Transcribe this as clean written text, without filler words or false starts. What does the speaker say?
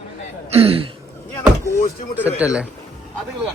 സെറ്റല്ലേ?